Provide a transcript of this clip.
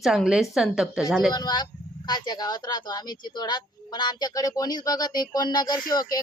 चांगले संतप्त झाले. जीवन वाघ खालच्या गावात राहतो आम्ही चितोडात, पण आमच्याकडे कोणीच बघत नाही. कोण नगरसेवक आहे.